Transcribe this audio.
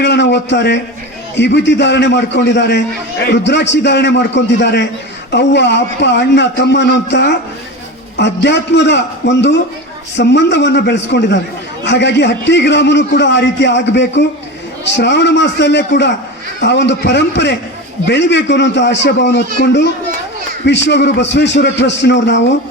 ಓದ್ತಾರೆ, ವಿಭೂತಿ ಧಾರಣೆ ಮಾಡ್ಕೊಂಡಿದ್ದಾರೆ, ರುದ್ರಾಕ್ಷಿ ಧಾರಣೆ ಮಾಡ್ಕೊತಿದ್ದಾರೆ. ಅವ್ವ, ಅಪ್ಪ, ಅಣ್ಣ, ತಮ್ಮ ಅನ್ನುವಂಥ ಅಧ್ಯಾತ್ಮದ ಒಂದು ಸಂಬಂಧವನ್ನು ಬೆಳೆಸ್ಕೊಂಡಿದ್ದಾರೆ. ಹಾಗಾಗಿ ಹಟ್ಟಿ ಗ್ರಾಮನೂ ಕೂಡ ಆ ರೀತಿ ಆಗಬೇಕು. ಶ್ರಾವಣ ಮಾಸದಲ್ಲೇ ಕೂಡ ಆ ಒಂದು ಪರಂಪರೆ ಬೆಳಿಬೇಕು ಅನ್ನುವಂಥ ಆಶಾಭಾವನೆ ಹೊತ್ಕೊಂಡು ವಿಶ್ವಗುರು ಬಸವೇಶ್ವರ ಟ್ರಸ್ಟ್ನವ್ರು ನಾವು.